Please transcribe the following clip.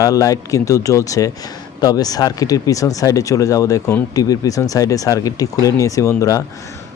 Light কিন্তু জ্বলছে। তবে সার্কিটের পিছন সাইডে চলে যাব। দেখুন, টিভির পিছন সাইডে সার্কিটটি খুলে নিয়েছি বন্ধুরা।